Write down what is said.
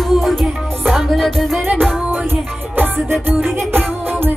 सांभला दिल मेरा नू ये, दस दे दूरी।